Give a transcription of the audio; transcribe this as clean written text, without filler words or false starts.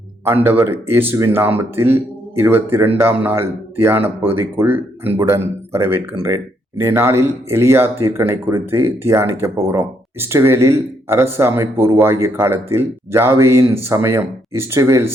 ஆண்டவர் இயேசுவின் நாமத்தில் 22ஆம் நாள் தியான பகுதிக்குள் அன்புடன் வரவேற்கின்றேன். இன்றைய நாளில் எலியா தீர்க்கனை குறித்து தியானிக்கப் போகிறோம். இஸ்ரவேலில் அரசு அமைப்பு உருவாகிய காலத்தில் ஜாவேயின் சமயம் இஸ்ரவேல்.